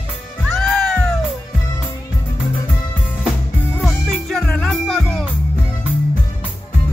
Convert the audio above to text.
Puro pinche relámpago.